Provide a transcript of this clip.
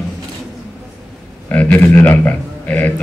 Dede Dangpan.